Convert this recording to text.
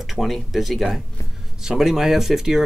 20, busy guy. Somebody might have 50 or